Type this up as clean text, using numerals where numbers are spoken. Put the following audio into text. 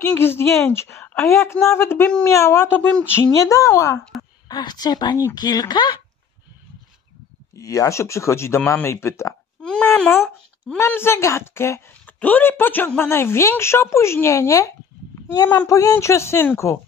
Zdjęć, a jak nawet bym miała, to bym ci nie dała. A chce pani kilka? Jasiu przychodzi do mamy i pyta. Mamo, mam zagadkę. Który pociąg ma największe opóźnienie? Nie mam pojęcia, synku.